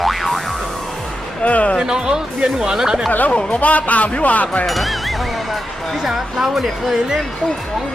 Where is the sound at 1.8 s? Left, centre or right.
Right.